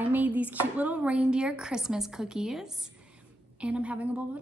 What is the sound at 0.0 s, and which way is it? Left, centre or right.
A woman's voice, centre.